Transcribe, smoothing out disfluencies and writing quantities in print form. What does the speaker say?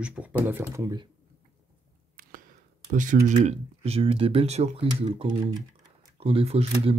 Juste pour pas la faire tomber. Parce que j'ai eu des belles surprises quand des fois je veux.